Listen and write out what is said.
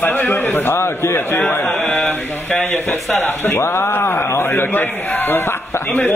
Ah, ok, ouais. Quand il a fait ça à l'armée. Wow, ok.